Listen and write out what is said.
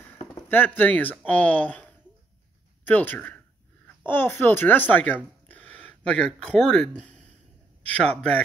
That thing is all filter. All filter. That's like a corded shop vac.